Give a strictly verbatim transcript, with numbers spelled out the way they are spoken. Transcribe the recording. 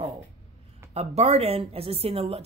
A burden, as I see in the